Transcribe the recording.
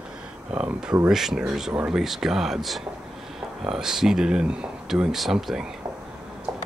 Parishioners, or at least gods, seated and doing something.